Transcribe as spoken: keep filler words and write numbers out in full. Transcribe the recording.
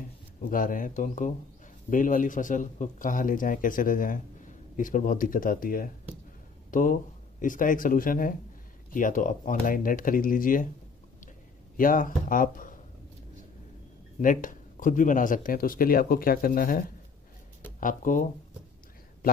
उगा रहे हैं तो उनको बेल वाली फसल को कहाँ ले जाएं, कैसे ले जाएं, इस पर बहुत दिक्कत आती है। तो इसका एक सलूशन है कि या तो आप ऑनलाइन नेट ख़रीद लीजिए या आप नेट खुद भी बना सकते हैं। तो उसके लिए आपको क्या करना है, आपको।